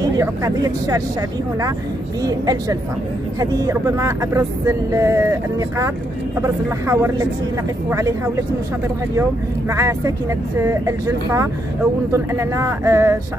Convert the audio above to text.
لعكاظية الشعر الشعبي هنا بالجلفة. هذه ربما أبرز النقاط، أبرز المحاور التي نقف عليها والتي نشاطرها اليوم مع ساكنة الجلفة، ونظن أننا إن شاء.